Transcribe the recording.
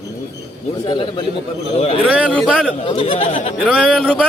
20,000 రూపాయలు, 20,000 రూపాయలు.